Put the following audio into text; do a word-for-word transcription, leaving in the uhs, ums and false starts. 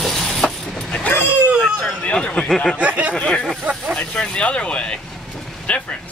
I turned, I turned the other way down. I turned the other way. Different.